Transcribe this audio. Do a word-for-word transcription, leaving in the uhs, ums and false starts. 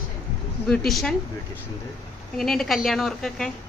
Beautician. ബ്യൂട്ടീഷ്യന്റെ. എങ്ങനെയുണ്ട് കല്യാണ വർക്കൊക്കെ?